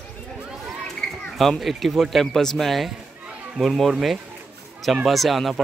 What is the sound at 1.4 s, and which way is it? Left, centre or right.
Speech, centre.